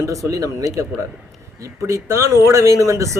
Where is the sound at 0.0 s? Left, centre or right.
Right.